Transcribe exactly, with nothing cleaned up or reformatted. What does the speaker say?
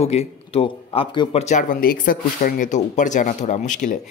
होगे तो आपके ऊपर चार बंदे एक साथ पुश करेंगे तो ऊपर जाना थोड़ा मुश्किल है।